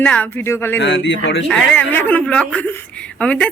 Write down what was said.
না, ভিডিও কলে নেই। দিয়ে পরে। আরে আমি এখন ব্লগ, অমিতা।